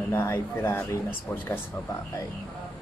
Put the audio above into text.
Na ay Ferrari na sports car sa baba kay.